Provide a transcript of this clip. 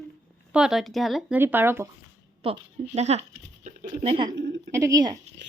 প তই তেতিয়াহ'লে যদি পাৰ প, প, দেখা দেখা, এইটো কি হয়?